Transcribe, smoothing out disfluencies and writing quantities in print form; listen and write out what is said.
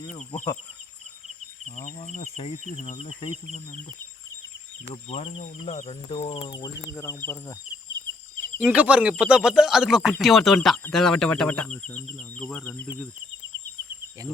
அப்பா. ஆமாங்க, சைஸு நல்ல சைஸுங்க நண்டு. இங்கே பாருங்க, உள்ள ரெண்டு ஒளிஞ்சுக்கிறாங்க பாருங்க. இங்கே பாருங்க, இப்போ தான் பார்த்தா அதுக்குள்ள குட்டி ஒருத்த வந்துட்டான். அதெல்லாம் வட்ட வட்ட வட்ட. சந்தில் அங்கே பாரு, ரெண்டு இருக்குது.